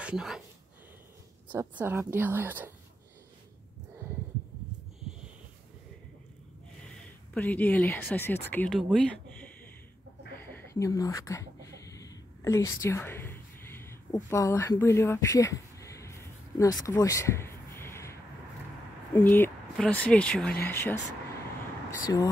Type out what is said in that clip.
Цап-царап делают. Пределе соседские дубы. Немножко листьев упало. Были вообще насквозь, не просвечивали. А сейчас все.